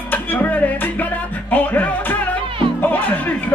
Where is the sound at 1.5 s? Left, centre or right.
Left.